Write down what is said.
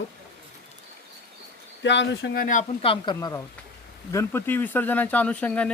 त्या अनुषंगाने आपण काम करणार आहोत. गणपती विसर्जनाच्या अनुषंगाने.